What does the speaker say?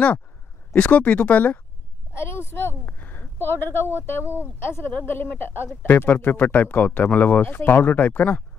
ना, इसको पी तू पहले। अरे उसमें पाउडर का वो होता है, वो ऐसा लग रहा है गले में पेपर टाइप का होता है, मतलब वो पाउडर टाइप का ना।